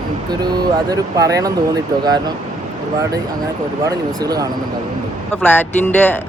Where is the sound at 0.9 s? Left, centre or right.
Centre.